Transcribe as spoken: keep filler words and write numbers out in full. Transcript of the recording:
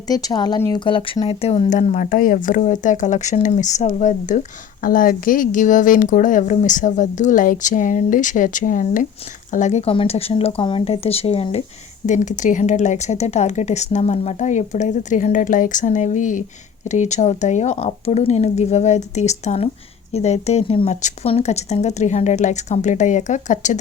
అయితే చాలా new collection అయితే ఉందన్నమాట. ఎవరు అయితే ఆ కలెక్షన్ని మిస్ అవ్వద్దు. అలాగే గివ్ అవేని కూడా ఎవరు మిస్ అవ్వద్దు. లైక్ చేయండి, షేర్ చేయండి, అలాగే కామెంట్ సెక్షన్లో కామెంట్ అయితే చేయండి. దీనికి three hundred likes అయితే టార్గెట్ ఇస్తున్నాం అనమాట. ఎప్పుడైతే three hundred likes అనేవి రీచ్ అవుతాయో అప్పుడు నేను గివ్ అవే అయితే తీస్తాను. ఇదైతే నేను మర్చిపోను ఖచ్చితంగా. Three hundred likes complete అయ్యాక ఖచ్చితంగా.